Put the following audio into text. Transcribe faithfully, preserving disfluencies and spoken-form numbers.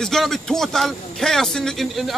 It's gonna be total chaos in, the, in, in.